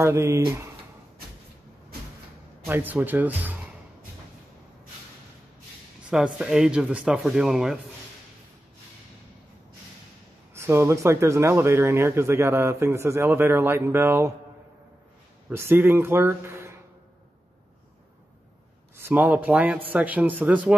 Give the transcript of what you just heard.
Are the light switches. So that's the age of the stuff we're dealing with. So it looks like there's an elevator in here because they got a thing that says elevator, light and bell, receiving clerk, small appliance section. So this